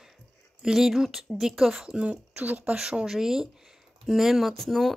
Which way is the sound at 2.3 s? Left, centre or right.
Right.